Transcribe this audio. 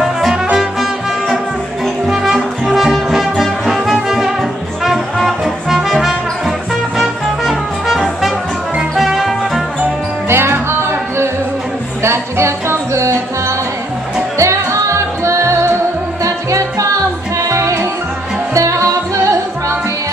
There are blues that you get from good times. There are blues that you get from pain. There are blues from the